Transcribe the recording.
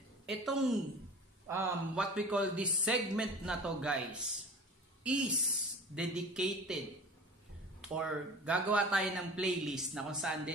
Itong what we call this segment na to, guys, is dedicated or gagawa tayo ng playlist na kung saan.